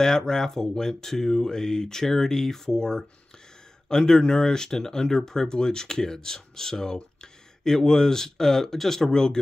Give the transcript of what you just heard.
That raffle went to a charity for undernourished and underprivileged kids. So it was just a real good.